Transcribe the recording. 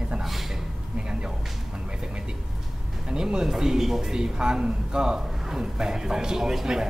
ให้สนามมันเต็ม ไม่งั้นเดี๋ยวมันไม่เฟกไม่ติด อันนี้14,000บวก4,000ก็18,000ต่อ ไม่ใช่